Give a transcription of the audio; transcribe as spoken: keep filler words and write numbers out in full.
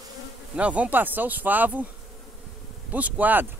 Nós vamos passar os favos pros quadros.